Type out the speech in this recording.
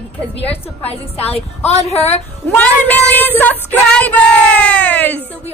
Because we are surprising Sally on her 1 million subscribers! So we